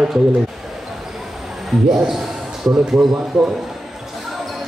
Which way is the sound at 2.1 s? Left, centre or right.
Centre.